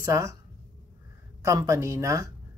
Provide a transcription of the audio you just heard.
Sa company na.